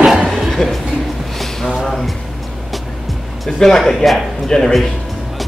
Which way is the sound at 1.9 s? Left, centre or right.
Centre.